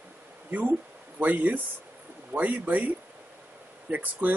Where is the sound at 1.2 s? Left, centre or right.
Right.